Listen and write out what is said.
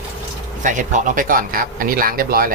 ใส่เห็ดเผาะลงไปก่อนครับ อันนี้ล้างเรียบร้อย